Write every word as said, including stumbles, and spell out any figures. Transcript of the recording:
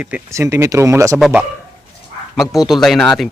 Sentimetro mula sa baba. Magputol tayo ng ating